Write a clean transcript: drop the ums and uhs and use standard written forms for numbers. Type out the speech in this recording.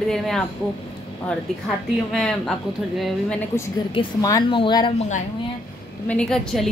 देर में आपको और दिखाती हूँ मैं आपको थोड़ी देर में। अभी मैंने कुछ घर के सामान वगैरह मंगाए हुए हैं, तो मैंने कहा चलिए।